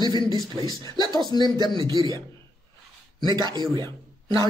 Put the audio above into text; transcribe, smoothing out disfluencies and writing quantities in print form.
Leaving this place, let us name them Nigeria, Niger area. Now.